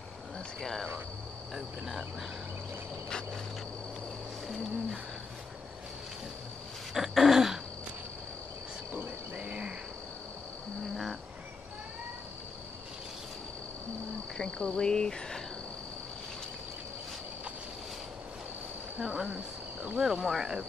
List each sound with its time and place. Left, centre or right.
0.6 s cricket: centre
6.9 s throat clearing: centre
9.4 s cricket: centre
14.3 s cricket: centre
18.9 s cricket: centre
19.2 s cricket: right
20.0 s cricket: centre